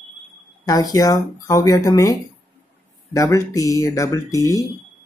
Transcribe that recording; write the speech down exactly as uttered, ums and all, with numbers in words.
Now here how we have to make? Double T, double T.